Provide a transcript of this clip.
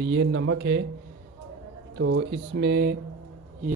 ये नमक है, तो इसमें।